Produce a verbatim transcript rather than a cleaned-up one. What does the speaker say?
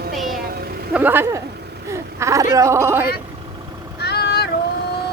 แตก ทำไม อร่อย อร่